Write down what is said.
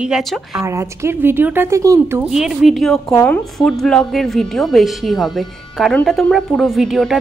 গেছো। আর আজকের ভিডিওটাতে কিন্তু এর ভিডিও কম, ফুড ব্লগের ভিডিও বেশি হবে। কারণটা তোমরা পুরো ভিডিওটা